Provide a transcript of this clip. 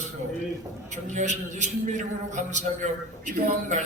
존귀하신 예수님의 이름으로 감사하며 기도합니다.